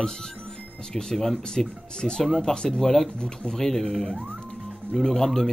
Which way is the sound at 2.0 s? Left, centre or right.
Left.